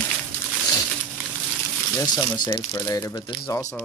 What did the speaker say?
This I'm gonna save for later, but this is also